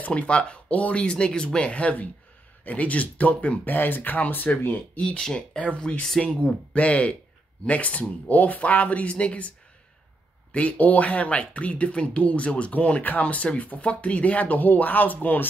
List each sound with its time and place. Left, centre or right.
0.0 s speech: centre
4.9 s speech: centre
10.5 s speech: left